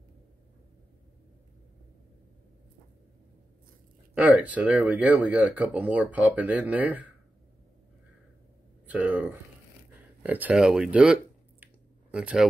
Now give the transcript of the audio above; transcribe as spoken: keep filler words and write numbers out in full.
All right, so there we go. We got a couple more popping in there. So that's how we do it. That's how